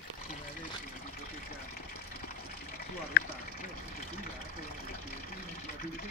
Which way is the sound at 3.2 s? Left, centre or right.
Left.